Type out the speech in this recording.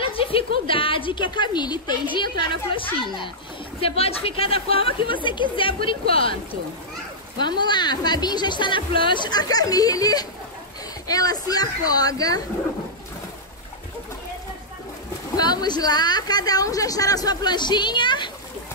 A dificuldade que a Camille tem de entrar na planchinha. Você pode ficar da forma que você quiser por enquanto. Vamos lá, Fabinho já está na plancha. A Camille, ela se afoga. Vamos lá, cada um já está na sua planchinha.